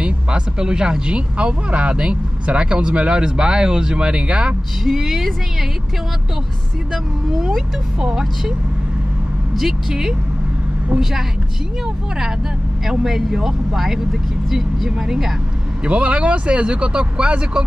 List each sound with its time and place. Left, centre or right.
0.0 s speech: centre
4.8 s speech: centre
8.0 s speech: centre
9.6 s speech: centre
13.0 s speech: centre
15.8 s speech: right